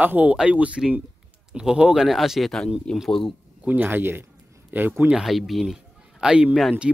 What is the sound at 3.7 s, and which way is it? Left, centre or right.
Speech, right.